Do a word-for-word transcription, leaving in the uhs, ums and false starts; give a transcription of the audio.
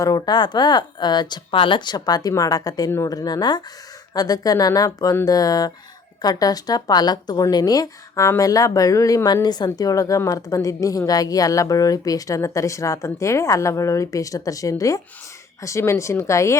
ಪರೋಟ ಅಥವಾ ಚ ಪಾಲಕ್ ಚಪಾತಿ ಮಾಡಾಕತ್ತೇನೆ ನೋಡ್ರಿ ನಾನು. ಅದಕ್ಕೆ ನಾನು ಒಂದು ಕಟ್ಟಷ್ಟು ಪಾಲಕ್ ತೊಗೊಂಡೇನಿ. ಆಮೇಲೆ ಬೆಳ್ಳುಳ್ಳಿ ಮೊನ್ನೆ ಸಂತೆ ಒಳಗೆ ಮರ್ತು ಬಂದಿದ್ನಿ, ಹೀಗಾಗಿ ಅಲ್ಲ ಬೆಳ್ಳುಳ್ಳಿ ಪೇಸ್ಟನ್ನು ತರಿಸ್ರಾತಂತೇಳಿ ಅಲ್ಲ ಬೆಳ್ಳುಳ್ಳಿ ಪೇಸ್ಟ ತರ್ಸೇನಿ ರೀ. ಹಸಿಮೆಣ್ಸಿನ್ಕಾಯಿ.